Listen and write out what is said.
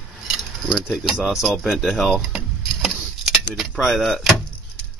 We're going to take this off, it's all bent to hell. So you just pry that